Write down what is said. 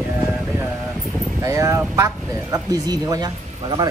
Đây là cái bát để lắp zin các bác nhá. Và các bác.